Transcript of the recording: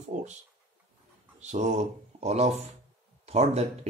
Force. So Olaf thought that.